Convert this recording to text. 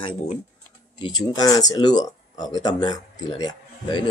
24 thì chúng ta sẽ lựa ở cái tầm nào thì là đẹp. Đấy là.